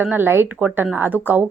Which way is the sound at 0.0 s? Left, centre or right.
Right.